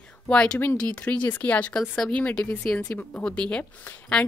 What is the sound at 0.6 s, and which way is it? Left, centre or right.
A woman's voice, left.